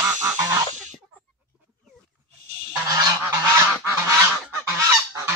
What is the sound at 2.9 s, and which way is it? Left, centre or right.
Goose, right.